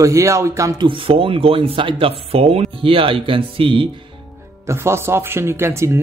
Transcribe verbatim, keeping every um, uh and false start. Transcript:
So here we come to phone, go inside the phone. Here you can see the first option, you can see.